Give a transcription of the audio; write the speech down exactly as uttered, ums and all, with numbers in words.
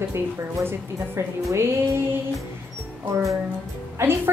The paper? Was it in a friendly way? Or, ano yung